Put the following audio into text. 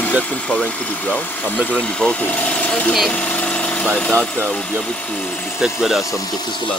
Injecting current to the ground and measuring the voltage. Okay. By that, we'll be able to detect whether there are some geophysical.